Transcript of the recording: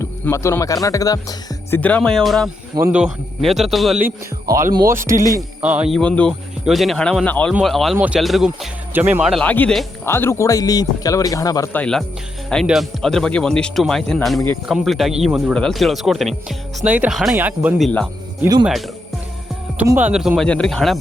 ಮತ್ತು ನಮ್ಮ ಕರ್ನಾಟಕದ ಸಿದ್ದರಾಮಯ್ಯ ಅವರ ಒಂದು ನೇತೃತ್ವದಲ್ಲಿ ಆಲ್ಮೋಸ್ಟ್ ಇಲ್ಲಿ ಈ ಒಂದು ಯೋಜನೆ ಹಣವನ್ನು ಆಲ್ಮೋಸ್ಟ್ ಎಲ್ರಿಗೂ ಜಮೆ ಮಾಡಲಾಗಿದೆ. ಆದರೂ ಕೂಡ ಇಲ್ಲಿ ಕೆಲವರಿಗೆ ಹಣ ಬರ್ತಾ ಇಲ್ಲ. ಆ್ಯಂಡ್ ಅದ್ರ ಬಗ್ಗೆ ಒಂದಿಷ್ಟು ಮಾಹಿತಿಯನ್ನು ನಾನು ನಿಮಗೆ ಕಂಪ್ಲೀಟಾಗಿ ಈ ಒಂದು ವಿಡಿಯೋದಲ್ಲಿ ತಿಳಿಸ್ಕೊಡ್ತೀನಿ. ಸ್ನೇಹಿತರೆ, ಹಣ ಯಾಕೆ ಬಂದಿಲ್ಲ, ಇದು ಮ್ಯಾಟ್ರ್. ತುಂಬ ಅಂದರೆ ತುಂಬ ಜನರಿಗೆ ಹಣ.